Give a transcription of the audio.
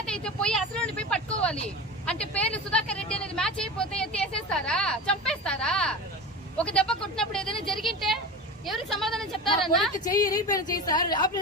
అయితే పోయి అసలు పోయి పట్టుకోవాలి. అంటే పేర్లు సుధాకర్ రెడ్డి అనేది మ్యాచ్ అయిపోతే ఎత్తి వేసేస్తారా, చంపేస్తారా? ఒక దెబ్బ కొట్టినప్పుడు ఏదైనా జరిగింటే ఎవరికి సమాధానం చెప్తారన్నా? చెయ్యి ఇరిగిపోయిన చెయ్యి సార్.